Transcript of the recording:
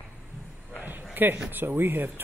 Okay, so we have